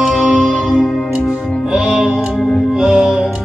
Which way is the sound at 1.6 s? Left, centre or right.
Centre.